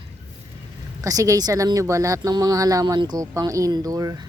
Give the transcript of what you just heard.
Kasi guys, alam nyo ba, lahat ng mga halaman ko pang indoor.